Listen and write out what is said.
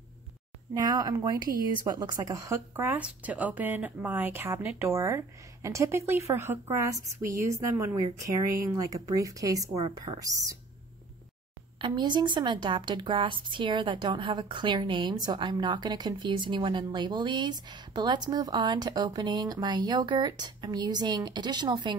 Now I'm going to use what looks like a hook grasp to open my cabinet door. And typically for hook grasps, we use them when we're carrying like a briefcase or a purse. I'm using some adapted grasps here that don't have a clear name, so I'm not going to confuse anyone and label these. But let's move on to opening my yogurt. I'm using additional fingers.